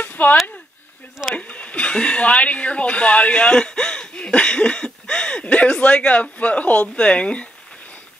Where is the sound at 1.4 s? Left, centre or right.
Left.